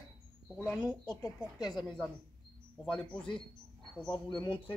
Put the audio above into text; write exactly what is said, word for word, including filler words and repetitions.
Pour l'anneau autoporteuse, mes amis. On va les poser, on va vous les montrer.